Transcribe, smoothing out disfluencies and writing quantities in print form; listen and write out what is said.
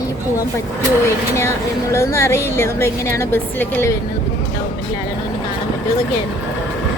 പോകാൻ പറ്റുമോ, എങ്ങനെയാ എന്നുള്ളതൊന്നും അറിയില്ല. നമ്മൾ എങ്ങനെയാണ് ബസ്സിലൊക്കെ അല്ലേ വരുന്നത്, ബുദ്ധിമുട്ടാവും, പിന്നെ ലാലേട്ടനെ കാണാൻ പറ്റുമോ, അതൊക്കെയായിരുന്നു.